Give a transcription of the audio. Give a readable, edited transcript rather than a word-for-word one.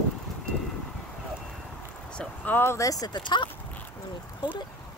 So all this at the top, let me hold it.